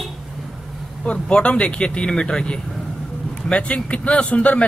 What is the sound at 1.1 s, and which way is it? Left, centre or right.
A man's voice, left.